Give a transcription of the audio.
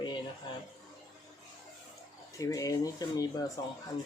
นะครับ TVA นี้จะมีเบอร์